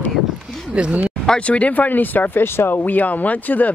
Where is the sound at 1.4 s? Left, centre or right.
Left.